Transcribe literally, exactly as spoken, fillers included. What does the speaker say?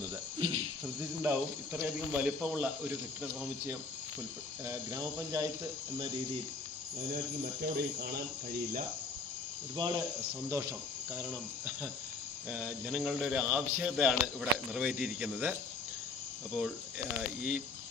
ശ്രദ്ധിച്ചിട്ടുണ്ടാവും, ഇത്രയധികം വലിപ്പമുള്ള ഒരു കെട്ടിട സമുച്ചയം പുൽപ്പ ഗ്രാമപഞ്ചായത്ത് എന്ന രീതിയിൽ വയനാട്ടിൽ മറ്റെവിടെയും കാണാൻ കഴിയില്ല. ഒരുപാട് സന്തോഷം. കാരണം ജനങ്ങളുടെ ഒരു ആവശ്യകതയാണ് ഇവിടെ നിറവേറ്റിയിരിക്കുന്നത്. അപ്പോൾ ഈ.